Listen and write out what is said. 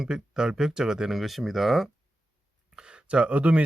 달 백자가 되는 것입니다. 자, 어둠이.